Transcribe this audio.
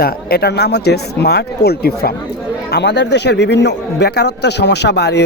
এটার নাম হচ্ছে smart poultry farm. আমাদের দেশের বিভিন্ন বেকারত্বের সমস্যা বাড়িয়ে।